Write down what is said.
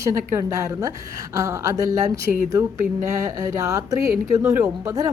ഒക്കെ ഉണ്ടായിരുന്നു. അതെല്ലാം ചെയ്തു. പിന്നെ രാത്രി എനിക്കൊന്നും ഒരു 9:30.